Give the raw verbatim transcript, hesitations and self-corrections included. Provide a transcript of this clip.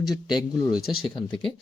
যে ট্যাগগুলো রয়েছে সেখান থেকে।